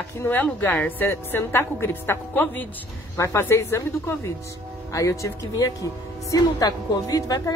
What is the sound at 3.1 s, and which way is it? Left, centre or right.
Speech, left.